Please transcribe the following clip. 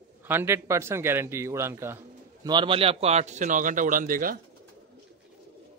100% guarantee उड़ान का। Normally आपको 8 से 9 घंटा उड़ान देगा।